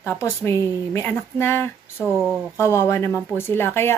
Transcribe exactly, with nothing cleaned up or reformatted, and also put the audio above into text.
Tapos may, may anak na. So, kawawa naman po sila. Kaya